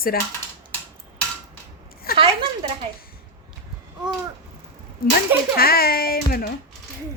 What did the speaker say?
दुसरा. हाय म्हणतर हाय. म्हणते हाय म्हणू.